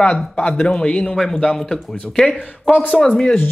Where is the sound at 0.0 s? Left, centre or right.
Left.